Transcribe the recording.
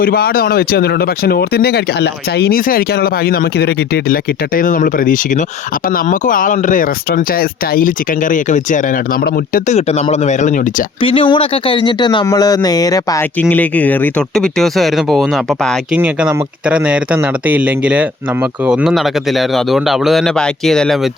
ഒരുപാട് തവണ വെച്ച് തന്നിട്ടുണ്ട്. പക്ഷേ നോർത്ത് ഇന്ത്യൻ കഴിക്കാൻ അല്ല, ചൈനീസ് കഴിക്കാനുള്ള ഭാഗ്യം നമുക്കിതുവരെ കിട്ടിയിട്ടില്ല. കിട്ടട്ടെ എന്ന് നമ്മൾ പ്രതീക്ഷിക്കുന്നു. അപ്പം നമുക്കും ആളുണ്ട് restaurant style chicken കറിയൊക്കെ വെച്ച് തരാനായിട്ട്. നമ്മുടെ മുറ്റത്ത് കിട്ടും നമ്മളൊന്ന് വിരൽ ഞൊടിച്ച. പിന്നെ ഊണൊക്കെ കഴിഞ്ഞിട്ട് നമ്മൾ നേരെ പാക്കിങ്ങിലേക്ക് കയറി. തൊട്ട് പിറ്റേ ദിവസമായിരുന്നു പോകുന്നത്. അപ്പോൾ പാക്കിംഗ് ഒക്കെ നമുക്ക് ഇത്ര നേരത്തെ നടത്തിയില്ലെങ്കിൽ നമുക്ക് ഒന്നും നടക്കത്തില്ലായിരുന്നു. അതുകൊണ്ട് അവൾ തന്നെ പാക്ക് ചെയ്തെല്ലാം വെച്ചു.